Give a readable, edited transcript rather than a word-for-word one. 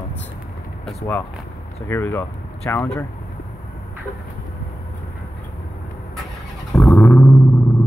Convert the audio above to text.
As well. So here we go. Challenger.